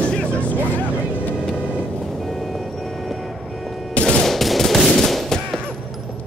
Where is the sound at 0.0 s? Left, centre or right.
Left.